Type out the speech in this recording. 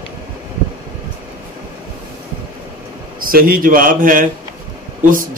सही जवाब है उस।